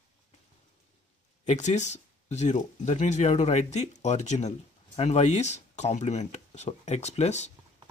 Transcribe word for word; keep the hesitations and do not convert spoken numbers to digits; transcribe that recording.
X is zero, that means we have to write the original, and Y is complement. So x plus.